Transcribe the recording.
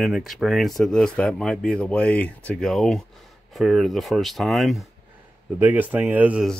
Inexperienced at this, that might be the way to go for the first time. The biggest thing is